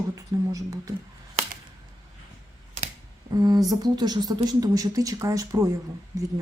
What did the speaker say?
Тут не може бути. Заплутаєш остаточно, тому що ти чекаєш прояву від нього.